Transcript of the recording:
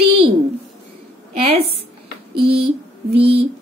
S-E-V.